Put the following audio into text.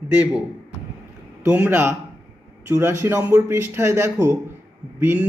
দেব। তোমরা 84 নম্বর পৃষ্ঠায় দেখো।